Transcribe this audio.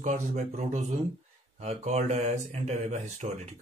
Caused by protozoan called as Entamoeba histolytica.